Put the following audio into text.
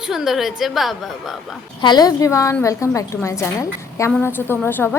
সুন্দর হয়েছে, বাবা বাবা। Hello everyone, welcome back to my channel. কেমন আছো তোমরা সবাই?